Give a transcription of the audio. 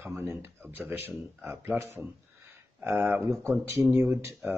Permanent Observation Platform. We've continued.